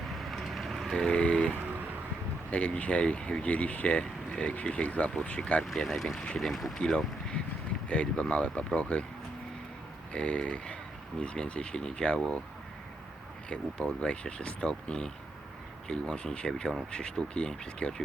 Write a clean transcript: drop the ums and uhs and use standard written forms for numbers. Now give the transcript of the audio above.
Tak jak dzisiaj widzieliście, Krzysiek złapał trzy karpie, największy 7,5 kg, dwa małe paprochy. Nic więcej się nie działo. Upał 26 stopni, czyli łącznie dzisiaj wyciągnął trzy sztuki. Wszystkie oczywiście.